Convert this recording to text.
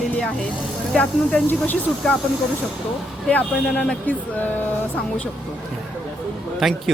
आहे, त्यातून त्यांची कशी सुटका आपण करू शकतो हे आपण त्यांना नक्कीच सांगू शकतो. Thank you.